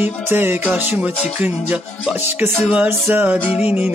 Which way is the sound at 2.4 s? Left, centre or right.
Right.